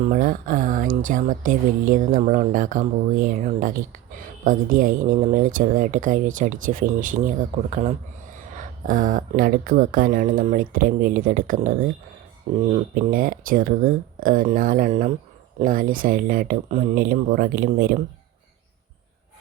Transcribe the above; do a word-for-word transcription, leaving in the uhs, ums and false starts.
നമ്മൾ അഞ്ചാമത്തെ വലിയത് നമ്മൾ ഉണ്ടാക്കാൻ പോവുകയാണ്. ഉണ്ടാക്കി പകുതിയായി. ഇനി നമ്മൾ ചെറുതായിട്ട് കൈ വെച്ചടിച്ച് ഫിനിഷിംഗ് ഒക്കെ കൊടുക്കണം. നടുക്ക് വെക്കാനാണ് നമ്മൾ ഇത്രയും വലുതെടുക്കുന്നത്. പിന്നെ ചെറുത് നാലെണ്ണം നാല് സൈഡിലായിട്ട് മുന്നിലും പുറകിലും വരും.